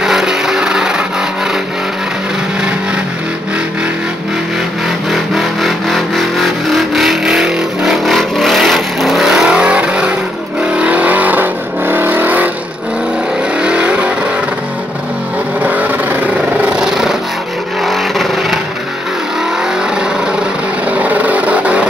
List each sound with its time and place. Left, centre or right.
0.0 s vehicle: centre
5.1 s vehicle: centre; by 12.4 s right
13.6 s vehicle: centre
15.6 s vehicle: centre
16.6 s a sound: centre
17.8 s vehicle: centre
20.9 s vehicle: centre